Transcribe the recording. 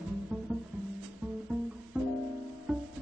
(no speech)